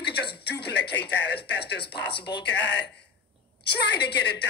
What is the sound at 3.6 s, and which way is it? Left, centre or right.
Speech, left.